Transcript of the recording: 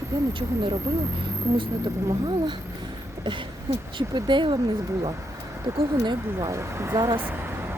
Щоб я нічого не робила, комусь не допомагала, Чіп і Дейлом не була. Такого не бувало. Зараз.